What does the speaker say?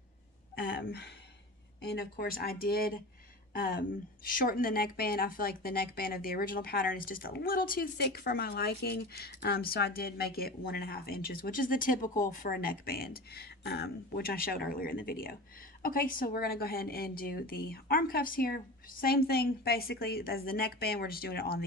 And of course I did shorten the neckband. I feel like the neckband of the original pattern is just a little too thick for my liking. So I did make it 1.5 inches, which is the typical for a neckband, which I showed earlier in the video. Okay, so we're gonna go ahead and do the arm cuffs here. Same thing basically as the neckband. We're just doing it on the